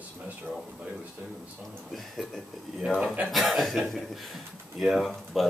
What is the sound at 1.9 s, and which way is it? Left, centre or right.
Speech, centre.